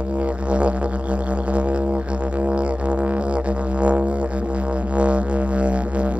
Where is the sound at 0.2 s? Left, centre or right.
Right.